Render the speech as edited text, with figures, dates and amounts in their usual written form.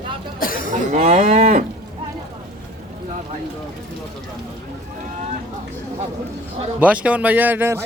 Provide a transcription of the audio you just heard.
বয়স কেমন ভাইয়া এটার?